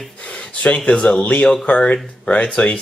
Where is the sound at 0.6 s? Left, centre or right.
Left.